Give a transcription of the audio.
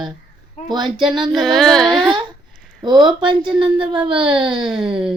পঞ্চানন্দ বাবা, ও পঞ্চানন্দ বাবা।